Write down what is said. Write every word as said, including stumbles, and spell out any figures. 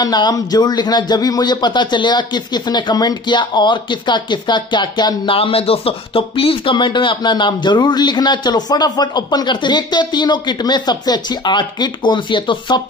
नाम जरूर लिखना, जब भी मुझे पता चलेगा किस किस ने कमेंट किया और किसका किसका क्या क्या नाम है दोस्तों। तो प्लीज कमेंट में अपना नाम जरूर लिखना। चलो फटाफट ओपन करते देखते हैं तीनों किट में सबसे अच्छी आर्ट किट कौन सी है। तो सब।